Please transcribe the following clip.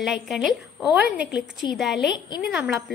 ഐക്കണിൽ ഓൾ എന്ന് ക്ലിക്ക് ചെയ്താലേ ഇനി നമ്മൾ